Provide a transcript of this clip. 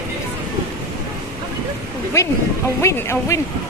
Win, a win, a win.